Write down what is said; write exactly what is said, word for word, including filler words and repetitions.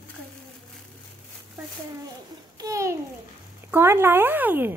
कौन लाया है ये?